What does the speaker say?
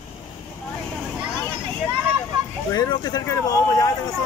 तो ये रोक के सेट करे बाबू बजाए तो।